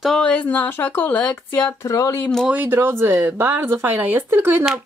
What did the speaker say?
To jest nasza kolekcja trolli, moi drodzy. Bardzo fajna jest, tylko jedna.